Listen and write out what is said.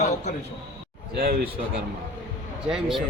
ఒక్క నిమిషం. జై విశ్వకర్మ. జై విశ్వ.